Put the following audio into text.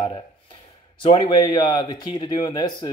It. So anyway, the key to doing this